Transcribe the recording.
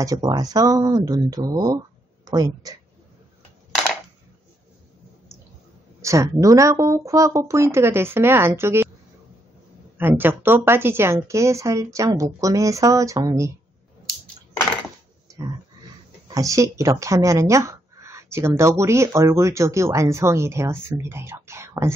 가지고 와서 눈도 포인트. 자, 눈하고 코하고 포인트가 됐으면 안쪽도 빠지지 않게 살짝 묶음해서 정리. 자, 다시 이렇게 하면은요, 지금 너구리 얼굴 쪽이 완성이 되었습니다. 이렇게 완성.